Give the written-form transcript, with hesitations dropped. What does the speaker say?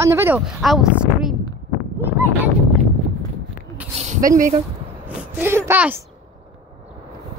On the video, I will scream. Wind Waker. Pass.